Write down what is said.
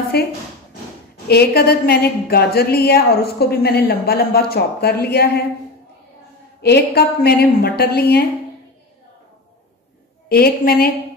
से एक अदद मैंने गाजर लिया और उसको भी मैंने लंबा लंबा चॉप कर लिया है। 1 कप मैंने मटर लिए हैं। एक मैंने